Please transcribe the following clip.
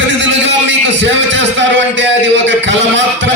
ప్రతినిధులుగా మీకు సేవ చేస్తారు అంటే అది ఒక కళ మాత్రమే.